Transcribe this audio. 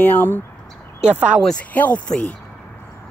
If I was healthy.